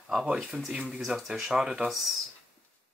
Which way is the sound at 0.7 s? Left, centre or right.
Centre.